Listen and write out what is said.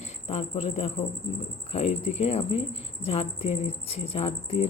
তারপরে দেখো এইদিকে আমি ঝাড় দিয়ে নিচ্ছি, ঝাড় দিয়ে।